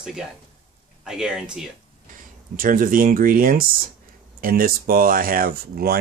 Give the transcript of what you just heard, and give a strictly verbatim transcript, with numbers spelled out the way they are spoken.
Again. I guarantee it. In terms of the ingredients, in this bowl I have one.